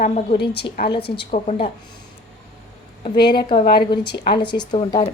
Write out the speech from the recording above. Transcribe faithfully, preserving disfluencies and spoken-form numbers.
తమ గురించి ఆలోచించుకోకుండా వేరొక వారి గురించి ఆలోచిస్తూ ఉంటారు.